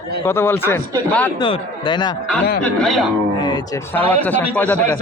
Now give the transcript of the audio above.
কত বলছেন? 72। তাই না? এই যে ষাঁড় বাচ্চা, কয় দাঁত এটা?